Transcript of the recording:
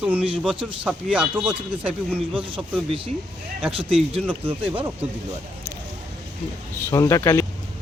19 বছর ছাপিয়ে, 18 বছরকে ছাপিয়ে 19 বছর সবথেকে বেশি 123 জন রক্তদাতা এবার রক্ত দিল আর কি। সন্ধ্যাকালী।